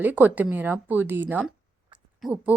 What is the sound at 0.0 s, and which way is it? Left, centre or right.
A woman's voice, right.